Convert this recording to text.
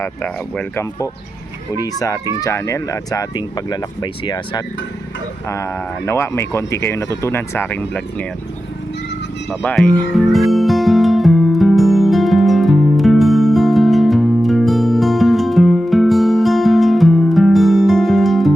At welcome po uli sa ating channel at sa ating paglalakbay siyasat. Nawa may konti kayong natutunan sa aking vlog ngayon. Bye-bye!